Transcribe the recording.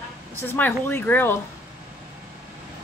This is my holy grail.